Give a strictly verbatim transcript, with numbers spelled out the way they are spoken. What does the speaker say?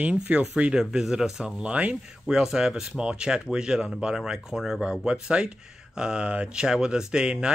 Feel free to visit us online. We also have a small chat widget on the bottom right corner of our website. Uh, chat with us day and night.